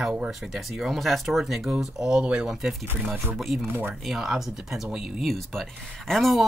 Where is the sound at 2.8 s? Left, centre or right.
Right.